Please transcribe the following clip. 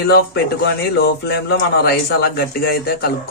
లో పెట్టుకొని లో ఫ్లేమ్ లో మనం రైస్ అలా గట్టిగా అయితే కలుపుకోవాలి.